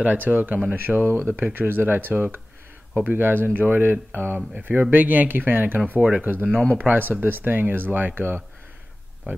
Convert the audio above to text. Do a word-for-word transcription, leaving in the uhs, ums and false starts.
That I took. I'm gonna show the pictures that I took. Hope you guys enjoyed it. Um, if you're a big Yankee fan and can afford it, 'cause the normal price of this thing is like, uh, like.